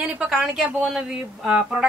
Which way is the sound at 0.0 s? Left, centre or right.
Centre.